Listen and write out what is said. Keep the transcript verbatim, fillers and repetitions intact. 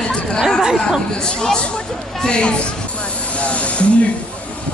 En wij dan? Die de gas geeft. Nu.